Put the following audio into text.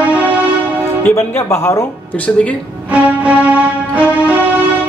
ये बन गया बहारों। फिर से देखिए।